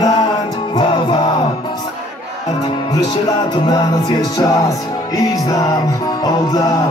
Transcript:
Wa, wa. Wreszcie lato, na nas jest czas. Ich znam od lat.